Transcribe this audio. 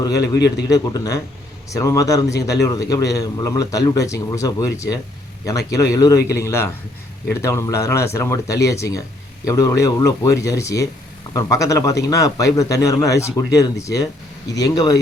ஒரு கையில் வீடியோ எடுத்துக்கிட்டே கொட்டினேன். சிரமமாக தான் இருந்துச்சுங்க தள்ளி விடுறதுக்கு. அப்படி முள்ள முள்ள தள்ளி விட்டாச்சுங்க, முழுசாக போயிடுச்சு. ஏன்னா கிலோ 70 ரூபா விற்கலைங்களா, எடுத்தாகணும்ல, அதனால் சிரமப்பட்டு தள்ளியாச்சுங்க. எப்படி ஒரு வழியாக உள்ளே போயிடுச்சு அரிசி. அப்புறம் பக்கத்தில் பார்த்தீங்கன்னா பைப்பில் தண்ணி வர மாதிரி அரிசி கொட்டிகிட்டே இருந்துச்சு. இது எங்கே?